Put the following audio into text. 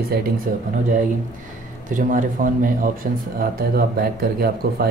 Setting से open हो जाएगी। तो जो हमारे फ़ोन में ऑप्शंस आता है तो आप बैक करके आपको।